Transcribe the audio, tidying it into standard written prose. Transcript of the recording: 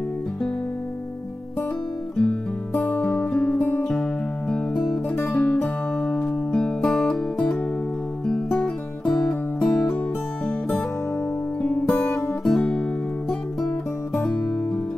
(no speech)